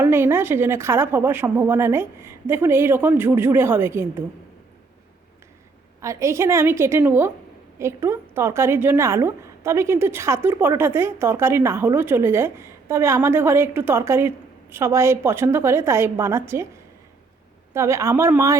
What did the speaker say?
নেই না, সেজন্য খারাপ হবার সম্ভাবনা নেই। দেখুন এই রকম ঝুরঝুরে হবে কিন্তু। আর এইখানে আমি কেটে নেব একটু তরকারির জন্য আলু। তবে কিন্তু ছাতুর পরোটাতে তরকারি না হলেও চলে যায়, তবে আমাদের ঘরে একটু তরকারি সবাই পছন্দ করে তাই বানাচ্ছি। তবে আমার মা।